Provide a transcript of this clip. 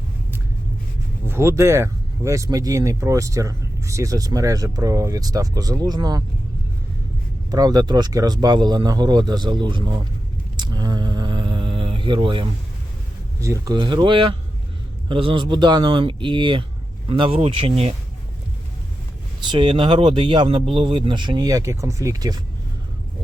Гуде весь медійний простір, всі соцмережі про відставку Залужного. Правда, трошки розбавила нагорода Залужного героєм, зіркою героя разом з Будановим. І на врученні цієї нагороди явно було видно, що ніяких конфліктів.